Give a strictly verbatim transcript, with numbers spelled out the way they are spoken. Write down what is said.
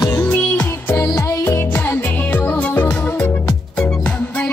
चलाई जाने ओ।